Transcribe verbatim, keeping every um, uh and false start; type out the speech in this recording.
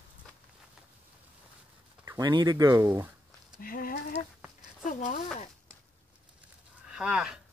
twenty to go. It's a lot. Ha!